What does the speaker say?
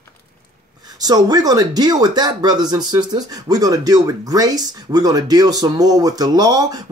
So we're going to deal with that, brothers and sisters. We're going to deal with grace. We're going to deal some more with the law.